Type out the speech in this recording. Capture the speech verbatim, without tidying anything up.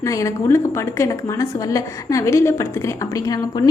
நான் எனக்கு உள்ளுக்கு படுக்க எனக்கு மனசு வரல, நான் வெளியில் படுத்துக்கிறேன் அப்படிங்கிறாங்க பொன்னி.